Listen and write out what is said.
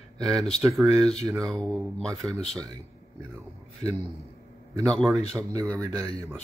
And the sticker is, you know, my famous saying, you know, if you're not learning something new every day, you must